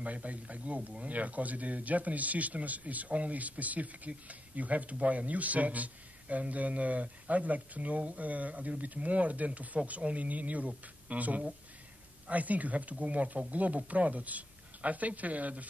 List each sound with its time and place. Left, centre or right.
0.0 s speech: right